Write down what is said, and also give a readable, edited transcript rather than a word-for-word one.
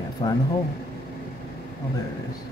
Can't find the hole. Oh, there it is.